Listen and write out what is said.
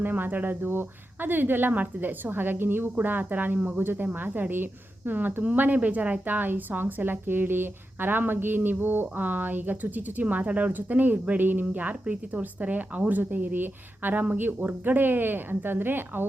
ಮಾತಾಡೋದು, ಅದು ಇದೆಲ್ಲ ಮಾಡ್ತಿದ್ದೆ. ಸೊ ಹಾಗಾಗಿ ನೀವು ಕೂಡ ಆ ಥರ ನಿಮ್ಮ ಮಗು ಜೊತೆ ಮಾತಾಡಿ. ತುಂಬಾ ಬೇಜಾರಾಯ್ತಾ ಈ ಸಾಂಗ್ಸ್ ಎಲ್ಲ ಕೇಳಿ. ಆರಾಮಾಗಿ ನೀವು ಈಗ ಚುಚ್ಚಿ ಚುಚ್ಚಿ ಮಾತಾಡೋರ ಜೊತೆನೇ ಇರಬೇಡಿ. ನಿಮ್ಗೆ ಯಾರು ಪ್ರೀತಿ ತೋರಿಸ್ತಾರೆ ಅವ್ರ ಜೊತೆ ಇರಿ ಆರಾಮಾಗಿ. ಹೊರ್ಗಡೆ ಅಂತಂದರೆ.